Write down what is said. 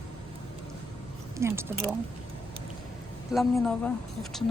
Nie wiem, czy to było. Dla mnie nowe, dziewczyny.